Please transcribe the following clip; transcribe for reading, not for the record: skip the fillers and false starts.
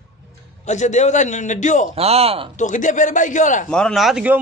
अच्छा, देवता नडियो। हाँ। तो कदिया पेर बाई गयो रा? मारो नाथ गयो।